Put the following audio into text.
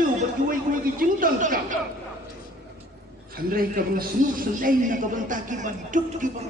Bad kiwei kiwei ki jingdonkam. Hynrei kaba nga sngewsynei na ka bynta kiba duk kiba